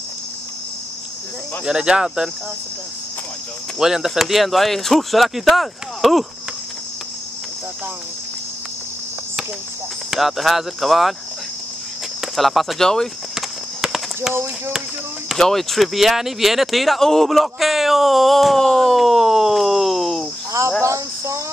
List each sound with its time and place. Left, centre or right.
1.7 s speech: centre
2.0 s speech: centre
3.8 s speech: centre
10.1 s speech: centre
12.2 s speech: centre
13.3 s clip-clop: centre
15.3 s speech: centre
20.8 s cricket: right